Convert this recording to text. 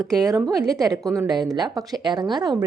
കയറുമ്പോൾ വലിയ തിരക്കൊന്നും ഉണ്ടായിരുന്നില്ല. പക്ഷെ ഇറങ്ങാറാവുമ്പോഴേക്കും.